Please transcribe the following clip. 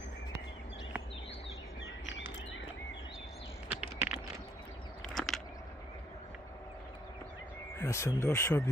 Ja sam došao.